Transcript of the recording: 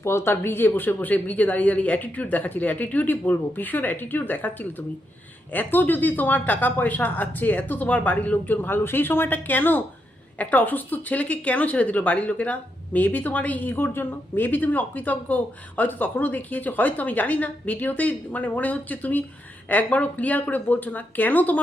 তার ব্রিজে বসে বসে, ব্রিজে দাঁড়িয়ে দাঁড়িয়ে অ্যাটিটিউড দেখাচ্ছিলে, অ্যাটিটিউডই বলবো, ভীষণ অ্যাটিটিউড দেখাচ্ছিলে তুমি। এত যদি তোমার টাকা পয়সা আছে, এত তোমার বাড়ির লোকজন ভালো, সেই সময়টা কেন একটা অসুস্থ ছেলেকে কেন ছেড়ে দিল বাড়ির লোকেরা? মেবি তোমার এই ইগোর জন্য, মেবি তুমি অকৃতজ্ঞ হয়তো তখনও দেখিয়েছো, হয়তো আমি জানি না, ভিডিওতেই মানে মনে হচ্ছে তুমি একবারও ক্লিয়ার করে বলছো না কেন তোমার।